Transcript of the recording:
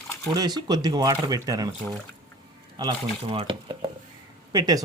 పొడేసి కొద్దిగా వాటర్ పెట్టారనుకో, అలా కొంచెం వాటర్ పెట్టేసి.